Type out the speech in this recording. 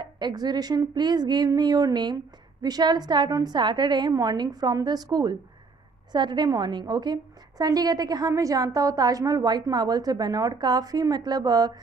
Exhibition, please give me your name. We shall start on Saturday morning from the school. Saturday morning, okay. Sandy कहते हैं कि हाँ मैं जानता हूँ ताजमहल वाइट मार्बल से बना और काफ़ी मतलब।